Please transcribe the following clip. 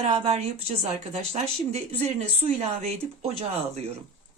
Beraber yapacağız arkadaşlar. Şimdi üzerine su ilave edip ocağa alıyorum.